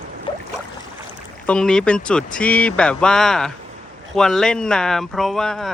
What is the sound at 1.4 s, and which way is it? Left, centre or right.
Speech, centre.